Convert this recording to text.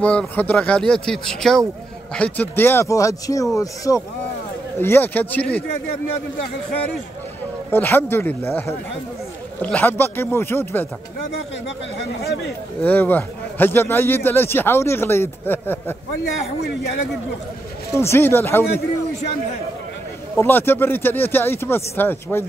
الخضرة غالية تيتشكاو حيت الضياف وهذا الشيء والسوق، ياك هذا الشيء اللي بنادم داخل خارج. الحمد لله. اللحم باقي موجود بعدا. لا باقي اللحم موجود. ايوا هيا معيد على شي حولي غليظ. ولا حويلي على قد الوقت. نسينا الحولي. والله تبريت عليا تاعيت ما ستهاش. وين.